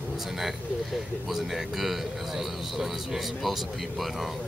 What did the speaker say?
Wasn't that good as it was supposed to be, but.